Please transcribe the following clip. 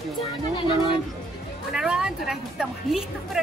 Una nueva aventura. Estamos listos para